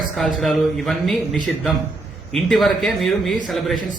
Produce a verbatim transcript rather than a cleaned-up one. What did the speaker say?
కాల్చడాలు ఇవన్నీ నిషిద్ధం. ఇంటి వరకే మీరు మీ సెలబ్రేషన్స్.